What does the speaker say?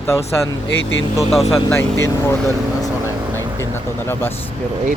2018, 2019 model, no? So 19 na to nalabas, pero.